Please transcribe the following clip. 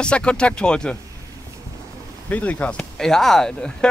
Erster Kontakt heute. Pedrikas. Ja.